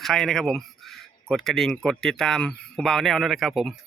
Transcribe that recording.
นะครับผม กดกระดิ่งกดติดตามผู้บ่าวแนวด้วยนะครับผม